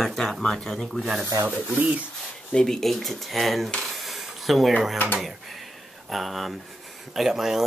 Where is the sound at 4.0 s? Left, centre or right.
Centre.